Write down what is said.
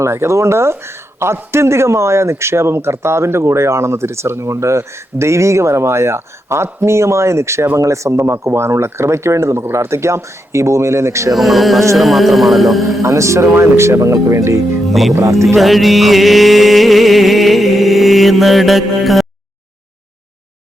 അതുകൊണ്ട് ആത്യന്തികമായ നിക്ഷേപം കർത്താവിന്റെ കൂടെയാണെന്ന് തിരിച്ചറിഞ്ഞുകൊണ്ട് ദൈവികപരമായ ആത്മീയമായ നിക്ഷേപങ്ങളെ സ്വന്തമാക്കുവാനുള്ള കൃപയ്ക്ക് വേണ്ടി നമുക്ക് പ്രാർത്ഥിക്കാം. ഈ ഭൂമിയിലെ നിക്ഷേപങ്ങളോ നശ്വരം മാത്രമാണല്ലോ. അനശ്വരമായ നിക്ഷേപങ്ങൾക്ക് വേണ്ടി നമുക്ക് പ്രാർത്ഥിക്കാം. വഴിയേ നടക്ക.